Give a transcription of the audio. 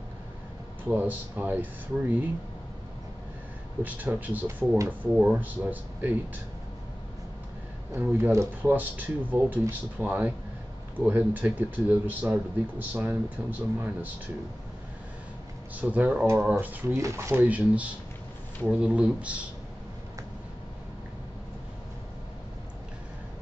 plus I3, which touches a 4 and a 4, so that's 8. And we got a plus 2 voltage supply. Go ahead and take it to the other side of the equal sign, and it becomes a minus 2. So there are our three equations for the loops.